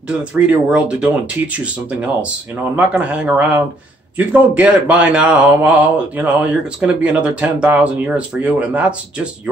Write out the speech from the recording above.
into the 3D world to go and teach you something else. You know, I'm not going to hang around. If you don't get it by now, well, you know, it's going to be another 10,000 years for you, and that's just